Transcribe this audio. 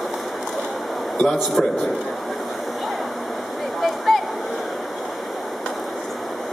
Lat spread.